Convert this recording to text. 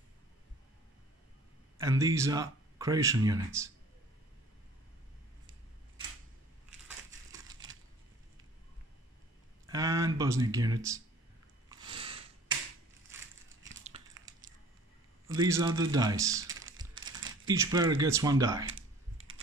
And these are Croatian units. And Bosniak units. These are the dice. Each player gets one die.